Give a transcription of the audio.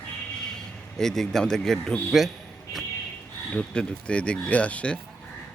এই দিক দিয়ে আমাদের গেট ঢুকবে, ঢুকতে ঢুকতে এই দিক দিয়ে আসে।